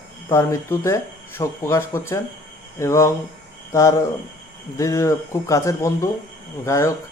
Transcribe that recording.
তার মৃত্যুতে শোক প্রকাশ করছেন এবং তার খুব কাছের বন্ধু গায়ক।